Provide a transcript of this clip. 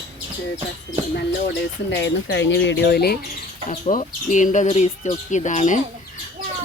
നല്ല ഓർഡേഴ്സ് ഉണ്ടായിരുന്നു കഴിഞ്ഞ വീഡിയോയിൽ. അപ്പോൾ വീണ്ടും അത് റീസ്റ്റോക്ക് ചെയ്താണ്.